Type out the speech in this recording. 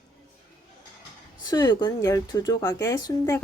수육은 12조각의 순대가.